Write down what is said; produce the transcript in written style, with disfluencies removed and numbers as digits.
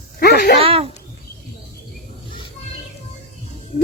Tsaka.